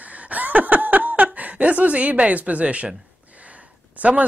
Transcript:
This was eBay's position. Someone